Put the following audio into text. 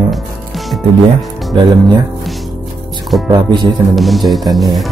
Itu dia dalamnya, cukup rapi sih teman-teman jahitannya ya.